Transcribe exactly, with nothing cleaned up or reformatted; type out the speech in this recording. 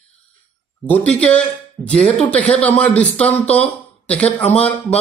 গতিকে যিহেতু তেখেত আমাৰ দৃষ্টান্ত, তেখেত আমাৰ।